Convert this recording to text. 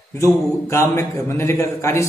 जो गांव में मनरेगा का कार्य।